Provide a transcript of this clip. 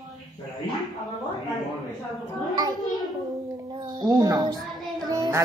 Per ahí? Ay, uno, Uno. Dos, tres.